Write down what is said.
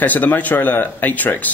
Okay, so the Motorola Atrix